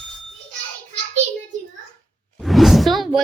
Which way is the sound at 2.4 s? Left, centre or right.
Centre.